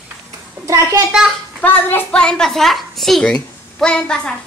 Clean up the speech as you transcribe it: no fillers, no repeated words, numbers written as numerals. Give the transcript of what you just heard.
Tarjeta, padres pueden pasar. Sí, pueden pasar.